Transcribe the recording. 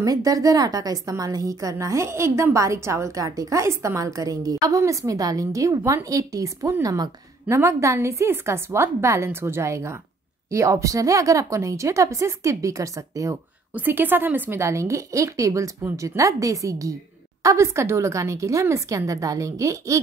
हमें दरदरा आटा का इस्तेमाल नहीं करना है, एकदम बारीक चावल के आटे का इस्तेमाल करेंगे। अब हम इसमें डालेंगे 1/8 टीस्पून नमक। नमक डालने से इसका स्वाद बैलेंस हो जाएगा। ये ऑप्शनल है, अगर आपको नहीं चाहिए तो आप इसे स्किप भी कर सकते हो। उसी के साथ हम इसमें डालेंगे 1 टेबलस्पून जितना देसी घी। अब इसका डो लगाने के लिए हम इसके अंदर डालेंगे 1